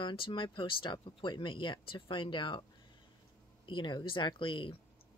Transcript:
Gone to my post-op appointment yet to find out, you know, exactly.